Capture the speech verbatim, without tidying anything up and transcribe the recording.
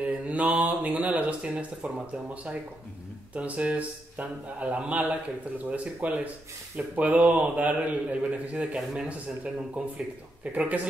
No, ninguna de las dos tiene este formato de mosaico. Ujú. Entonces, tan, a la mala, que ahorita les voy a decir cuál es, le puedo dar el, el beneficio de que al menos se centre en un conflicto. Que creo que eso es.